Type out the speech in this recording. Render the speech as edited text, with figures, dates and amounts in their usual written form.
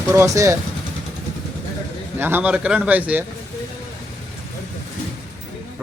Pro છે ને આ અમારા કરણભાઈ છે.